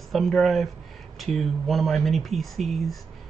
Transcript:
Thumb drive to one of my mini PCs.